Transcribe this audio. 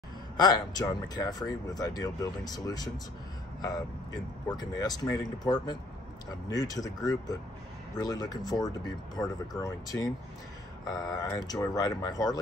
Hi, I'm John McCaffrey with Ideal Building Solutions. Work in the estimating department. I'm new to the group, but really looking forward to being part of a growing team. I enjoy riding my Harley.